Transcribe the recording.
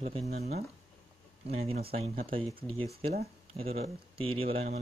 පෙන්නන්නම්. මෙතන තියෙනවා sin 7x dx කියලා. එතකොට තීරිය බලන්න.